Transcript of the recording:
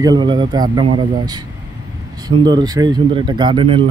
বিকেলবেলা যাতে আড্ডা মারা যায়, সুন্দর সেই সুন্দর একটা গার্ডেনের।